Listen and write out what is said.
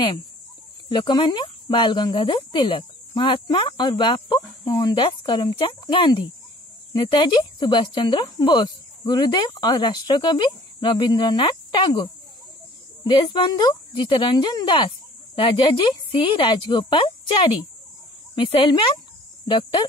Name Lokmanya Bal Gangadhar Tilak, Mahatma और Bapu Mohandas Karamchand Gandhi, Netaji Subhash Chandra Bose, Gurudev और राष्ट्रकवि Rabindranath Tagore, Deshbandhu Chittaranjan Das, Rajaji C Rajagopalachari, missile man doctor.